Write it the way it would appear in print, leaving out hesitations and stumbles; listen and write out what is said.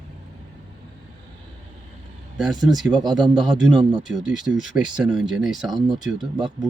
Dersiniz ki bak adam daha dün anlatıyordu. İşte 3-5 sene önce neyse anlatıyordu. Bak.